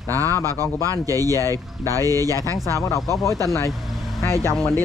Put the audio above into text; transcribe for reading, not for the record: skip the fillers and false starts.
Đó, bà con cô bác anh chị về đợi vài tháng sau bắt đầu có phối tinh này, hai chồng mình đi.